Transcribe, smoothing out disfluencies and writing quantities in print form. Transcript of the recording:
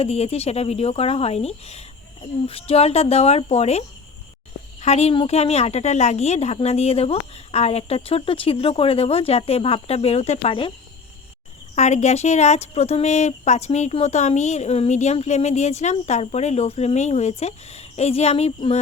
দিয়েছি, সেটা ভিডিও করা হয়নি। জলটা দেওয়ার পরে হাঁড়ির মুখে আমি আটাটা লাগিয়ে ঢাকনা দিয়ে দেবো আর একটা ছোট্ট ছিদ্র করে দেবো যাতে ভাপটা বেরোতে পারে। আর গ্যাসের আঁচ প্রথমে 5 মিনিট মতো আমি মিডিয়াম ফ্লেমে দিয়েছিলাম, তারপরে লো ফ্লেমেই হয়েছে। এই যে আমি।